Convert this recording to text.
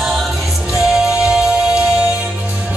His name.